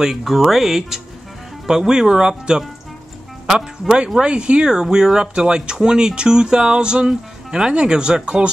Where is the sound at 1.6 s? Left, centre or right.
Centre.